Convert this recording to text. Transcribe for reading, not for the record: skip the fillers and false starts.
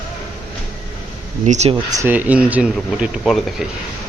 নিচে হচ্ছে engine room, ওটা একটু পরে দেখাই।